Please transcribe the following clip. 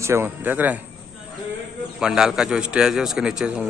देख रहे हैं पंडाल का जो स्टेज है उसके नीचे।